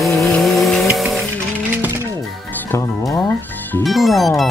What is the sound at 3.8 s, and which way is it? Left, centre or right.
Speech, centre.